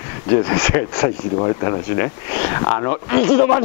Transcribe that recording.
J 先生が言ってた行き止まりって話ね。行き止まり。